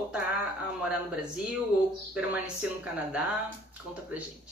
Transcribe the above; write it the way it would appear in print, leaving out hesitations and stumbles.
Voltar a morar no Brasil ou permanecer no Canadá? Conta pra gente.